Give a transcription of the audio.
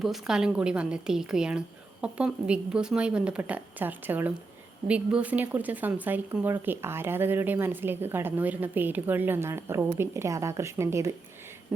Boss കാലം കൂടി വന്നെത്തിയിരിക്കുകയാണ്. ഒപ്പം ബിഗ് ബോസുമായി ബന്ധപ്പെട്ട ചർച്ചകളും. ബിഗ് ബോസിനെ കുറിച്ച് സംസാരിക്കുമ്പോഴൊക്കെ ആരാധകരുടെ മനസ്സിലേക്ക് കടന്നുവരുന്ന പേരുകളിലൊന്നാണ് റോബിൻ രാധാകൃഷ്ണന്റേത്.